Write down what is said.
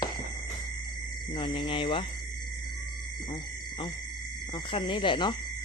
นอนยังไงวะ เอา เอา เอาขั้นนี้แหละเนาะ